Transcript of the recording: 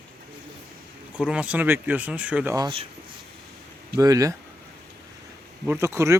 Kurumasını bekliyorsunuz. Şöyle ağaç böyle. Burada kuruyor.